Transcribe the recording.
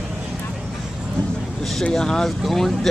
Just show you how it's going down.